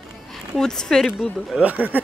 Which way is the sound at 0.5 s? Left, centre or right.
Centre.